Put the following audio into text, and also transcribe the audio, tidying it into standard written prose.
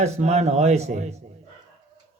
મન હોય છે.